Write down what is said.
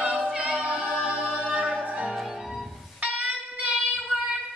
And they were.